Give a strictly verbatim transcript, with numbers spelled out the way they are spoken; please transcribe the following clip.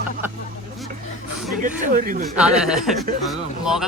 മികച്ച ഒരു ഇത്. അതെ, മുഖം.